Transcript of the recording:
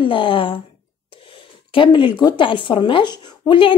كامل ال goût تاع الفرماج. واللي.